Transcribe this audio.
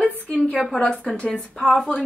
Skincare products contains powerful